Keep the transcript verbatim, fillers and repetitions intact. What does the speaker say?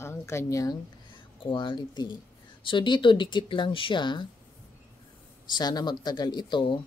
Ang kanyang quality. So dito dikit lang siya. Sana magtagal ito.